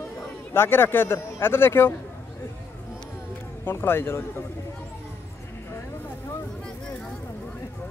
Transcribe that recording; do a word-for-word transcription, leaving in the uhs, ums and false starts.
ला के रखियो इधर, इधर देखियो। हुण खिलाई चलो जित्थों मर्जी।